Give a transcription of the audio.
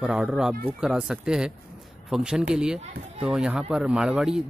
पर ऑर्डर आप बुक करा सकते हैं फंक्शन के लिए। तो यहाँ पर मारवाड़ी।